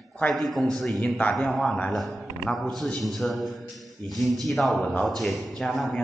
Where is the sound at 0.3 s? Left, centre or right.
Centre.